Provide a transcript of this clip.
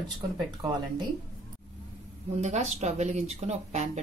ఉంచుకుని పెట్టుకోవాలండి. ముందుగా స్టవ్ వెలిగించుకుని ఒక ప్యాన్.